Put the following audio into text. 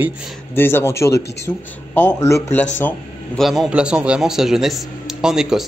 Des aventures de Picsou en le plaçant vraiment sa jeunesse en Écosse.